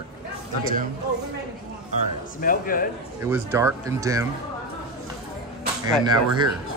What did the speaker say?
And dim. All right. Smell good. It was dark and dim, and now we're here.